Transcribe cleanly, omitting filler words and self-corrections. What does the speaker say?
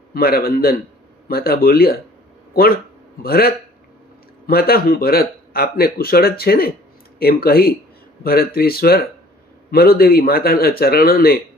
મારા વંદન. માતા બોલ્યા, કોણ? ભરત? માતા, હું ભરત, આપને કુશળ જ છે ને? એમ કહી ભરતેશ્વર મરુદેવી માતાના ચરણને.